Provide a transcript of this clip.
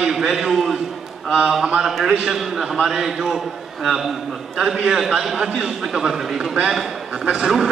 Values, हमारा tradition, हमारे जो तरबियत, तालीम, हर चीज़ उसमें कवर कर ली। तो मैं सैल्यूट।